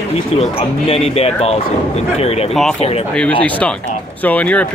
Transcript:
He threw many bad balls and carried everything. Awful. He stunk. Awful. So in your